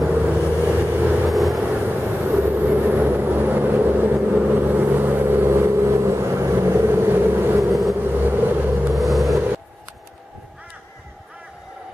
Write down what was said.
(no speech)